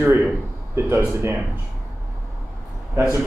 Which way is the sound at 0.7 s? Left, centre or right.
Right.